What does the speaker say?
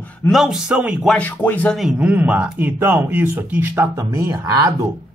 Não são iguais coisa nenhuma. Então, isso aqui está também errado.